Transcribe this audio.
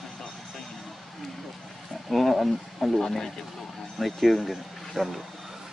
អូអត់លក់នេះនៅជើងទៀតតន់លក់។